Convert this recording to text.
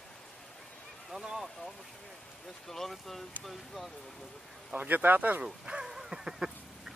No, to musi mieć. Wiesz, kolory to jest znane w ogóle. A w GTA też był.